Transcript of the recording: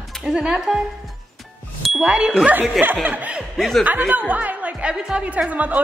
Is it nap time? Why do you look at him? He's a I don't know why, like every time he turns a month older,